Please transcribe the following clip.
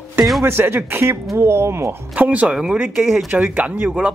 屌，佢寫住 keep warm 喎。通常嗰啲機器最緊要嗰粒。